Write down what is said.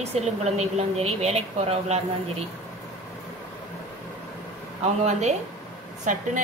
செல்லும் குழந்தைகளும் சரி, வேலைக்கு போகிறவங்களா இருந்தாலும் சரி, அவங்க வந்து சட்டுன்னு.